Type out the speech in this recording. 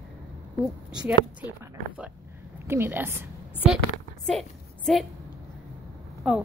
Ooh, she got tape on her foot. Give me this. Sit, sit, sit. Oh.